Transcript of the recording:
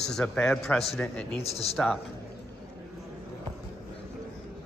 This is a bad precedent. It needs to stop.